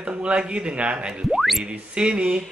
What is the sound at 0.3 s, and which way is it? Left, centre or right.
Speech, right.